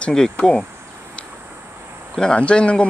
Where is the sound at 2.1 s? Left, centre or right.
Left.